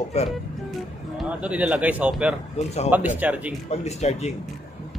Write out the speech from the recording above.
Hopper. Ah, doon ilalagay sa hopper. Doon sa hopper. Pag discharging. Pag discharging.